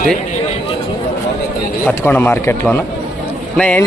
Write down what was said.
పత్తికొండ మార్కెట్లోన. నా ఏం?